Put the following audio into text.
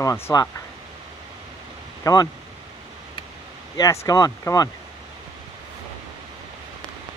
Come on, slap. Come on. Yes, come on, come on.